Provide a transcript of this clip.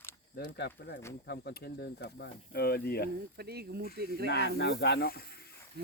เดินกลับก็ได้ผมทำคอนเทนต์เดินกลับบ้าน เออดีอ่ะ พอดีกับมูตินกระ น่า อ่าง น่าสงสารเนาะ